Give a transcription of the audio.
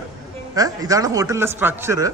ഇതാണ് ഹോട്ടലിലെ സ്ട്രക്ചർ.